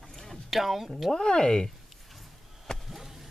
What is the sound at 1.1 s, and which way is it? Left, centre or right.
Speech, centre.